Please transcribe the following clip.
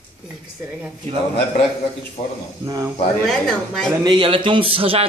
Ih, professora, já Ela não é branca aqui de fora, não. Não. Não é não, mas... Ela é meio, ela tem uns.